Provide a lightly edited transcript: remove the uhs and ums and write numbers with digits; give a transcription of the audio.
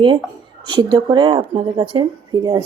সিদ্ধ করে আপনাদের কাছে ফিরে আসছি।